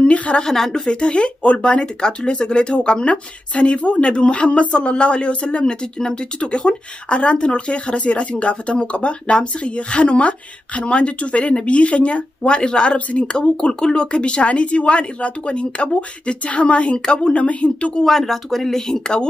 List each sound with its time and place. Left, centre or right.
0.0 s a sound: left
0.5 s speech: centre
0.8 s speech: left
18.0 s speech: centre